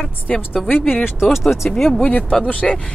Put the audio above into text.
С тем, что выберешь то, что тебе будет по душе.